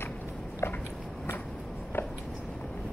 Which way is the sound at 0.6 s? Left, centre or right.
Left.